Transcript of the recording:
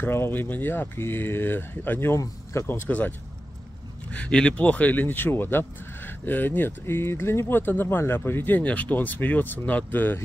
Кровавый маньяк, и о нем, как вам сказать, или плохо, или ничего, да? Нет, и для него это нормальное поведение, что он смеется над